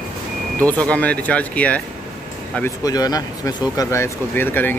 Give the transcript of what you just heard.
200 का मैंने रिचार्ज किया है। अब इसको जो है ना इसमें शो कर रहा है, इसको वेयर करेंगे।